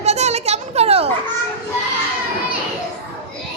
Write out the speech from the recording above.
ব্যথা হলে কেমন করো?